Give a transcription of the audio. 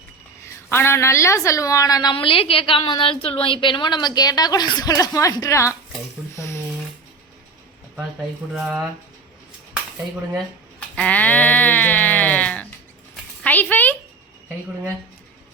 ஆனால் நல்லா சொல்லுவான். ஆனால் நம்மளே கேட்காம இருந்தாலும் சொல்லுவான். இப்போ என்னமோ நம்ம கேட்டால் கூட சொல்ல மாட்றான். கை கொடு சாமி. அப்பா கை கொடுறா. கை கொடுங்க. ஹைஃபை. கை கொடுங்க.